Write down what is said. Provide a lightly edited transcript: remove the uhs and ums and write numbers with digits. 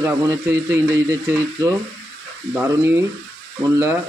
রাবণের চরিত্র, ইন্দ্রজিতের চরিত্র, বারুণী মোল্লা।